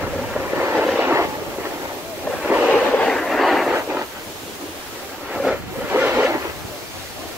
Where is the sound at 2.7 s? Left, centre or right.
Centre.